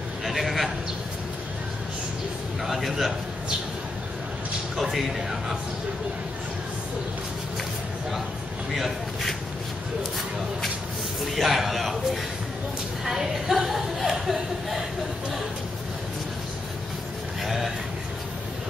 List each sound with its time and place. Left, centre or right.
0.2 s a sound: centre
2.6 s a man's voice: centre
4.7 s a man's voice: centre
8.7 s a man's voice: centre
11.3 s a man's voice: centre
17.4 s a sound: centre